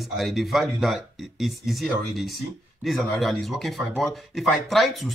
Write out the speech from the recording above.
Array, the value now is here already. You see, this is an array and it's working fine. But if I try to